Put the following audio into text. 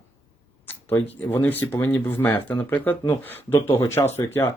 То вони всі повинні би вмерти, наприклад, ну, до того часу, як я.